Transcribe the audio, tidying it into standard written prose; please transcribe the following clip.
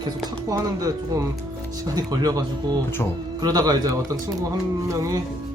계속 찾고 하는데 조금 시간이 걸려가지고 그쵸. 그러다가 이제 어떤 친구 한 명이.